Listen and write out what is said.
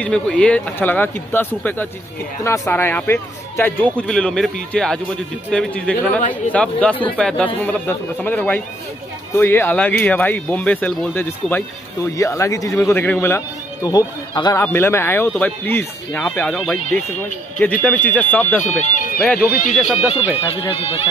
मेरे को ये अच्छा लगा कि 10 रुपए का चीज़ कितना सारा है यहाँ पे, चाहे जो कुछ भी ले लो। मेरे पीछे आजू बाजू जितने भी चीज़ देख रहे हो ना, सब 10 रुपए, 10 रुपए मतलब 10 रुपए, समझ रहे हो भाई। तो ये अलग ही है भाई, बॉम्बे सेल बोलते हैं जिसको भाई। तो ये अलग ही चीज़ मेरे को देखने को मिला। तो होप अगर आप मेले में आए हो तो भाई प्लीज़ यहाँ पे आ जाओ भाई, देख सकते हो भाई ये जितने भी चीज़ें सब 10 रुपये। भैया जो भी चीज़ें सब 10 रुपये। सभी 10 रुपये।